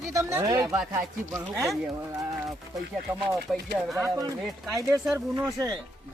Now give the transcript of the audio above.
તમને? વાત સાચી, પણ શું કરીએ હવે? આ પૈસા કમાવા, પૈસા આ પણ કાયદેસર ગુનો છે.